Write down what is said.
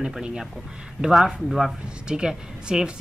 पड़ेंगे आपको। Dwarf dwarf, ठीक है, सेफ।